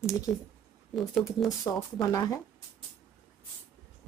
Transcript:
देखिए दोस्तों कितना सॉफ्ट बना है।